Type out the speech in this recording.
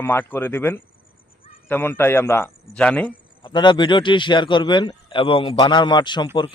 মাঠ করে দিবেন, তেমনটাই আমরা জানি। আপনারা ভিডিওটি শেয়ার করবেন এবং বানারমাঠ সম্পর্কে।